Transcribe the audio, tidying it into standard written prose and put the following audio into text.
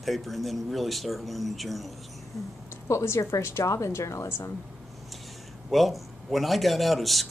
Paper and then really start learning journalism. What was your first job in journalism? Well, when I got out of